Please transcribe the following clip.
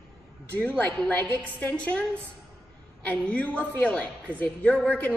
Do like leg extensions and you will feel it, because if you're working